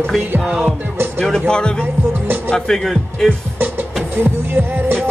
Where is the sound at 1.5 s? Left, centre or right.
Centre.